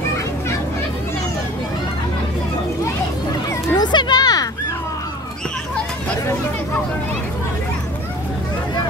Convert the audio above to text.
Nusaiba.